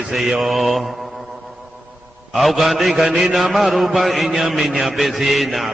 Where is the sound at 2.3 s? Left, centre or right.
Centre.